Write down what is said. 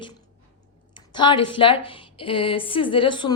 Tarifler sizlere sunmak.